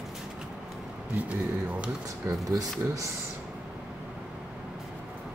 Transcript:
EAA of it, and this is.